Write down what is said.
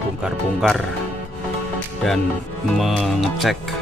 Bongkar-bongkar dan mengecek.